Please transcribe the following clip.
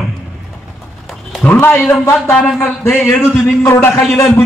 900 വാഗ്ദാനങ്ങൾ എഴുതി നിങ്ങളുടെ കയ്യിൽ.